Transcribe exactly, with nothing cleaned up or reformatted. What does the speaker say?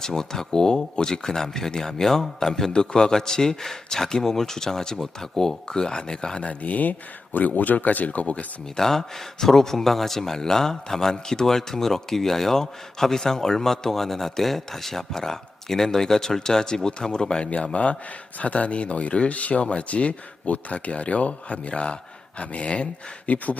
못하고 오직 그 남편이 하며 남편도 그와 같이 자기 몸을 주장하지 못하고 그 아내가 하나니. 우리 오 절까지 읽어보겠습니다. 서로 분방하지 말라. 다만 기도할 틈을 얻기 위하여 합의상 얼마 동안은 하되 다시 합하라. 이는 너희가 절제하지 못함으로 말미암아 사단이 너희를 시험하지 못하게 하려 함이라. 아멘. 이 부부